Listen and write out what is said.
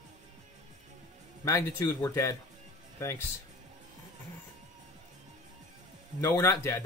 Magnitude, we're dead. Thanks. No, we're not dead.